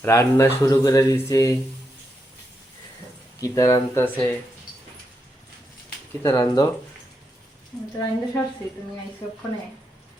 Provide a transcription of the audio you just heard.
রান্না শুরু করে দিছে। কিতা রান্তাছে? কিতা রান্ধ? আমি তো রান্না সারছি, তুমি আইসো ওখানে।